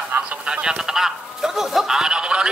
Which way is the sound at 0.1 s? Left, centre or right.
Right.